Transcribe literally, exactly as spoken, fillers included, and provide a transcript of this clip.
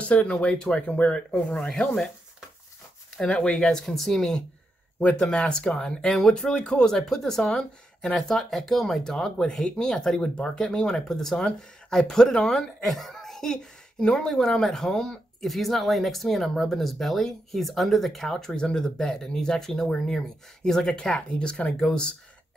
Set it in a way to where I can wear it over my helmet, and that way you guys can see me with the mask on. And what's really cool is I put this on, and I thought Echo, my dog, would hate me. I thought he would bark at me when I put this on. I put it on, and he normally when I'm at home, if he's not laying next to me and I'm rubbing his belly, he's under the couch or he's under the bed, and he's actually nowhere near me. He's like a cat. He just kinda goes